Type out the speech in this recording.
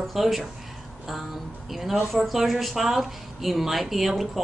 Foreclosure. Even though a foreclosure is filed, you might be able to